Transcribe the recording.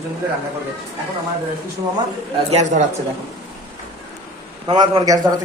মিলে রান্না করবে। এখন আমার কৃষ্ণ মামা গ্যাস ধরাচ্ছে। দেখো মামা, তোমার গ্যাস ধরাতে।